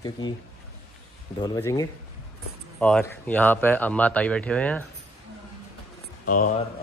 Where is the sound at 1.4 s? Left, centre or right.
Centre.